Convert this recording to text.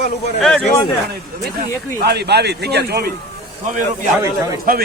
એ જોવા દે. 22, 22 થઈ ગયા, 24, 24 રૂપિયા, 26.